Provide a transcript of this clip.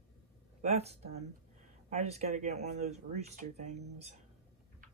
That's done. I just gotta get one of those rooster things.